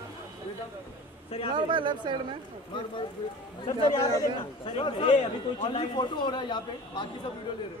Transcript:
Sir यहाँ पे left side में। सर यहाँ पे देखना सर, एक मिनट, ए, अभी कोई चिल्लाएगा। फोटो हो रहा है यहाँ पे, बाकी सब वीडियो ले रहे हैं।